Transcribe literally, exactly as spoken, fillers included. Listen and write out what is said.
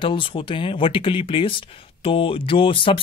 होते हैं vertically placed, तो जो सब।